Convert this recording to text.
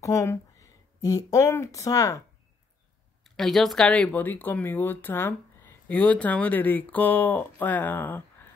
Come im hometown. E just carry im body come im hometown, im hometown wey dem dey call.